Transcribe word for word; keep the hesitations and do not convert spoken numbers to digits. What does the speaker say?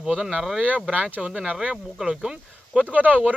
போதும், நிறைய பிரான்ச்சை வந்து நிறைய பூக்கள் வைக்கும். கொத்து கொத்தா ஒரு.